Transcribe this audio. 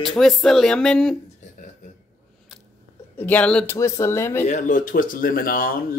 Twist of lemon. Got a little twist of lemon? Yeah, a little twist of lemon on.